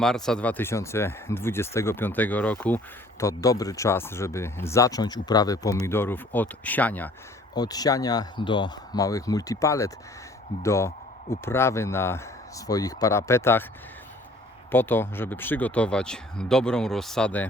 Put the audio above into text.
Marca 2025 roku to dobry czas, żeby zacząć uprawę pomidorów od siania. Od siania do małych multipalet, do uprawy na swoich parapetach, po to, żeby przygotować dobrą rozsadę.